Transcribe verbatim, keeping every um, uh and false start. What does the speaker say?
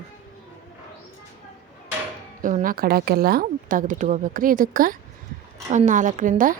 ಇವನ್ನ ಕಡಾಕೆಲ್ಲ ತೆಗೆದಿಟ್ಕೋಬೇಕ್ರಿ. ಇದಕ್ಕೆ ಒಂದು ನಾಲ್ಕರಿಂದ.